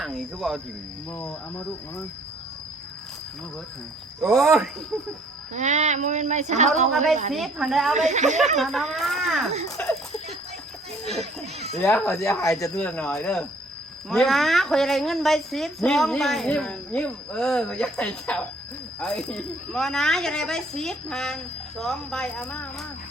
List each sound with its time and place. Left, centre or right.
0.0 s a woman's voice: centre
4.2 s a woman's voice: centre
5.5 s speech: right
7.3 s a woman's voice: centre
7.9 s speech: right
8.5 s a woman's voice: centre
11.1 s a woman's voice: centre